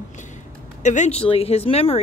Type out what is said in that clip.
Eventually, his memory